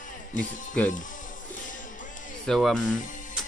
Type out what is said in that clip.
At least it's good. So,